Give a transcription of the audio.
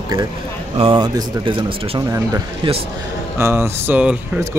Okay, this is the Daejeon station, and yes, so let's go.